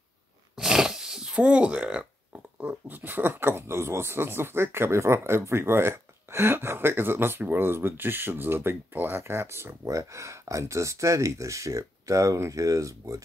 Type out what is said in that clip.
Four there. God knows what's they're coming from everywhere. I think it must be one of those magicians with a big black hat somewhere. And to steady the ship, down here's Woody.